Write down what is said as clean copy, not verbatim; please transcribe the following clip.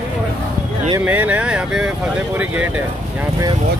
ये मेन है, यहाँ पे फतेहपुरी गेट है, यहाँ पे बहुत।